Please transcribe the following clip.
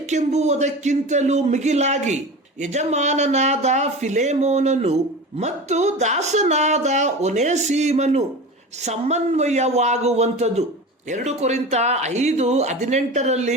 ಬೇಕೆಂಬುವುದಕ್ಕಿಂತಲೂ ಮಿಗಿಲಾಗಿ ಯಜಮಾನನಾದ ಫಿಲೆಮೋನನು ಮತ್ತು ದಾಸನಾದ ಒನೇಸೀಮನು ಸಮನ್ವಯವಾಗುವಂಥದ್ದು. 2 ಕೊರಿಂಥ 5:18ರಲ್ಲಿ.